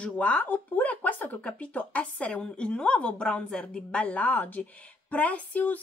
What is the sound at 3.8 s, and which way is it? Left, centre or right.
A woman's voice, left.